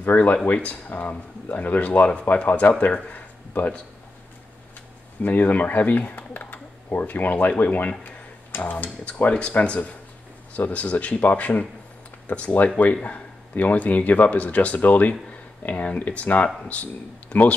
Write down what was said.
Very lightweight. I know there's a lot of bipods out there, but many of them are heavy, or if you want a lightweight one, it's quite expensive. So this is a cheap option that's lightweight. The only thing you give up is adjustability, and it's not the most